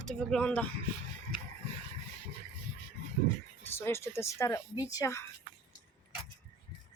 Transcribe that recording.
To wygląda. To są jeszcze te stare obicia.